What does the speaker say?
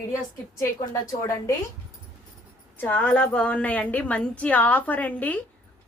Video skip చేయకుండా చూడండి. చాలా బాగున్నాయండి. మంచి ఆఫర్ అండి.